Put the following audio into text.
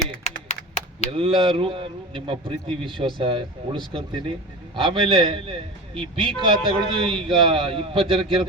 ಎಲ್ಲರೂ ನಿಮ್ಮ ಪ್ರೀತಿ ವಿಶ್ವಾಸ ಉಳಿಸ್ಕೊಂತೀನಿ. ಆಮೇಲೆ ಈ ಬಿ ಖಾತೆಗಳದ್ದು ಈಗ 20 ಜನಕ್ಕೆ.